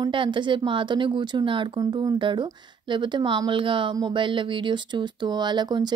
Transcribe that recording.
ఉంటే అంతసేపు మాతోనే కూర్చుని ఆడుకుంటూ ఉంటాడు. లేకపోతే మామూలుగా మొబైల్లో వీడియోస్ చూస్తూ అలా కొంచెం.